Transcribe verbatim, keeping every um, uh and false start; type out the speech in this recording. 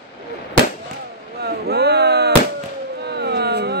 Wow, wow, wow.